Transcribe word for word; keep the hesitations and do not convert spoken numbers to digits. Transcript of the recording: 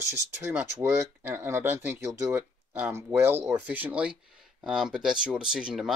It's just too much work, and, and I don't think you'll do it um, well or efficiently, um, but that's your decision to make.